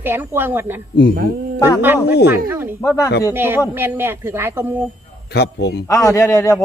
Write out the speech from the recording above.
แสนกว่างวดนั้น อืม บ้าน บ้านเบิดบ้านเฮานี่ บ้านถือ แม่ ทุกคน แม่นแม่ถือหลายกว่าหมู่ ครับผม อ้าวเดี๋ยวเดี๋ยวเดี๋ยว